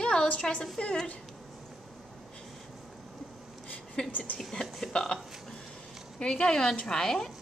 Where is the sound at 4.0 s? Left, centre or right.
Left.